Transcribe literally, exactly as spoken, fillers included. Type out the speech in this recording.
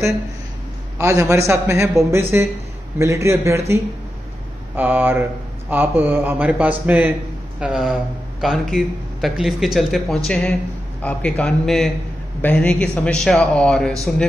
आज हमारे साथ में है बॉम्बे से मिलिट्री अभ्यर्थी और आप हमारे पास में आ, कान की तकलीफ के चलते पहुंचे हैं। आपके कान में बहने की समस्या और सुनने।